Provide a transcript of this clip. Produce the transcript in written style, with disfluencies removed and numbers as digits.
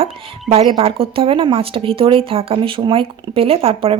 বাইরে বার করতে হবে না, মাছটা ভিতরেই থাক, আমি সময় পেলে তারপরে।